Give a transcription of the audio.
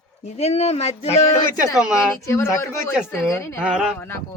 ఇదన్నా మధ్యలో చక్కగా వచ్చేస్తావమ్మా, చక్కగా వచ్చేస్తావు. రా. నాకు.